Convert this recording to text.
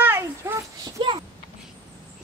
Yeah.